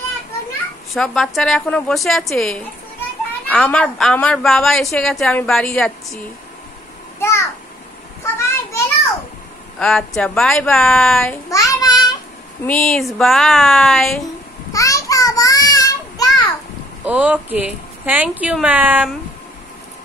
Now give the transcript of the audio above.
সব বাচ্চারা এখনো বসে আছে। আমার বাবা এসে গেছে, আমি বাড়ি যাচ্ছি। আচ্ছা, bye bye. Bye bye. Miss, bye. Okay, thank you ma'am.